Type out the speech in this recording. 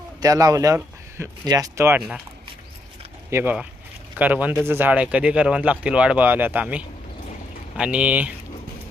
त्या लावल्यावर जास्त वाढणार. हे बघा, करवंदाचं झाड आहे. कधी करवंद लागतील वाट बघायला आता आम्ही. आणि.